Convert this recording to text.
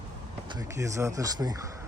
Такий затишний.